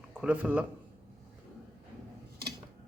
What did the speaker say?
খুলে ফেললাম।